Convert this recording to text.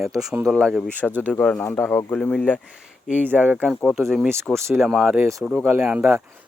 এত সুন্দর লাগে, বিশ্বাস যদি করেন। আন্ডা হকগুলি মিললে এই জায়গাখান কত যে মিস করছিলাম। আরে ছোটোকালে আন্ডা।